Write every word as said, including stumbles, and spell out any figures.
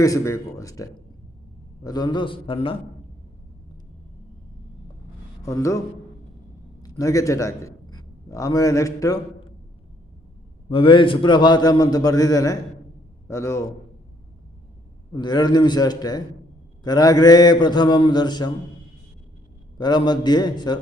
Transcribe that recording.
ಉಪಯೋಗಿಸಬೇಕು ಅಷ್ಟೆ. ಅದೊಂದು ಸಣ್ಣ ಒಂದು ನಗೆ ಚಟಾಕಿ. ಆಮೇಲೆ ನೆಕ್ಸ್ಟು ಮೊಬೈಲ್ ಸುಪ್ರಭಾತಂ ಅಂತ ಬರೆದಿದ್ದೇನೆ. ಅದು ಒಂದು ಎರಡು ನಿಮಿಷ ಅಷ್ಟೇ. ಕರಾಗ್ರೇ ಪ್ರಥಮಂ ದರ್ಶಂ ಕರಮಧ್ಯೆ ಸ.